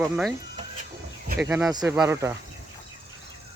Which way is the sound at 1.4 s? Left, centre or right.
Centre.